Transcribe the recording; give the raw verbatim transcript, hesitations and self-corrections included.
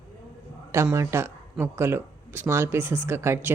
టమాటా ముక్కలు స్మాల్ పీసెస్గా కట్.